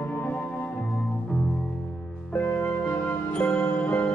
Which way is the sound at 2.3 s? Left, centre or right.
Left.